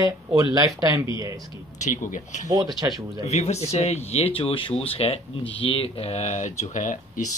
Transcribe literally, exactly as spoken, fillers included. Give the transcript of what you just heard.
और life time भी है इसकी। ठीक हो गया। बहुत अच्छा शूज़ है। व्यूअर्स, ये जो शूज़ है ये जो है इस।